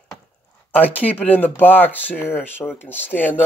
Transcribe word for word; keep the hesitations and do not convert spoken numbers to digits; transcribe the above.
I keep it in the box here so it can stand up.